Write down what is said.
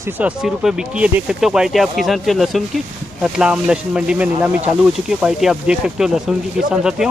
80 रुपये बिकी है। देख सकते हो क्वालिटी आप किसान साथियों लहसुन की। रतलाम लहसुन मंडी में नीलामी चालू हो चुकी है। क्वालिटी आप देख सकते हो लहसुन की किसान साथियों।